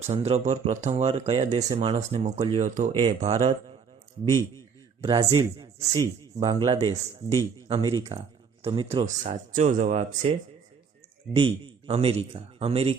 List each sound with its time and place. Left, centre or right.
0.0 s speech: right
2.9 s a man's voice: centre
4.9 s a man's voice: centre
11.3 s speech: right